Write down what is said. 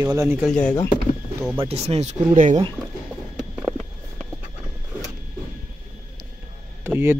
ये वाला निकल जाएगा तो, बट इसमें स्क्रू रहेगा। तो ये।